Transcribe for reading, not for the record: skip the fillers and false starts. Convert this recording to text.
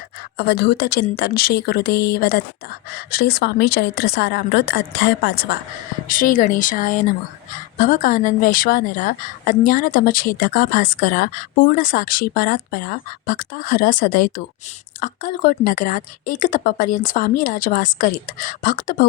अवधूत चिंतन श्री गुरुदेव दत्त. श्री स्वामी चरित्र सारामृत, अध्याय पाचवा. श्री गणेशाय नमः. भवकानन वैश्वानरा, अज्ञानतमछेदका भास्करा, पूर्ण साक्षी परात्परा, भक्ता खरा सदय तू. अक्कलकोट नगरात एक तपापर्यंत स्वामी राज वास करीत. भक्त.